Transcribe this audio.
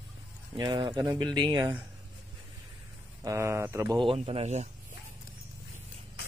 Nya kanang building niya, trabahoon pa na siya.